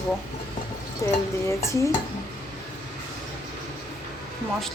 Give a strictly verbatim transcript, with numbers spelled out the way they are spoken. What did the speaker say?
তেল দিয়েছি, মশলা।